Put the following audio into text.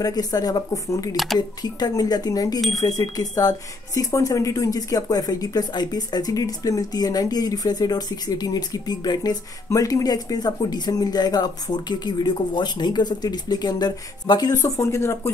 के साथ यहाँ आपको फोन की डिस्प्ले ठीक ठाक मिल जाती है 90 Hz refresh rate के साथ। 6.72 इंचेस की आपको FHD plus IPS LCD display मिलती है, 90 Hz refresh rate और 680 nits की peak brightness. Multimedia experience आपको डिसेंट मिल जाएगा। आप 4K की वीडियो को वॉच नहीं कर सकते डिस्प्ले के अंदर। बाकी दोस्तों फोन के अंदर आपको